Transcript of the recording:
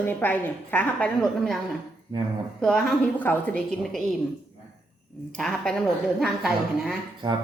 นี่ไปเนี่ยขาเข้าไปน้ำรถน้ำยังน่ะ แม่นครับ เพื่อเฮาหิวเขาวสิได้กินก็อิ่ม ขาเข้าไปน้ำรถเดินทางไกลหั้นนะ ครับ